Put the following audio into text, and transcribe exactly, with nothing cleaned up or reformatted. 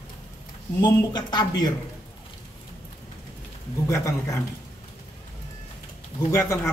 Membuka tabir gugatan kami. Gugatan.